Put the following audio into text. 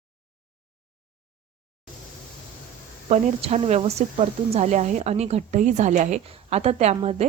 पनीर छान व्यवस्थित परतून झाले आहे आणि घट्टही झाले आहे. आता त्यामध्ये